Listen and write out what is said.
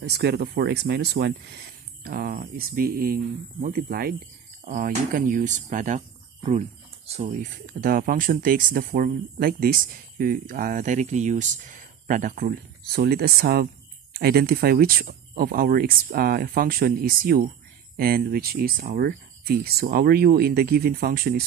Square root of 4x minus 1 is being multiplied, you can use product rule. So if the function takes the form like this, you directly use product rule. So let us have identify which of our function is u and which is our v. So our u in the given function is